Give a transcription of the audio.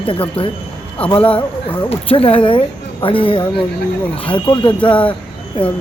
करतो आहे. आम्हाला उच्च न्यायालय आणि हायकोर्ट यांचा.